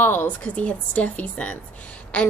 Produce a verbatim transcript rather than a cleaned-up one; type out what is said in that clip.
Because he had Steffi sense. And